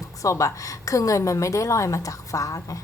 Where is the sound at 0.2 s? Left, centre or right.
Left.